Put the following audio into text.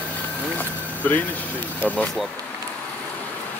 Nu, brīnišķīgi. Ar noslēpumu.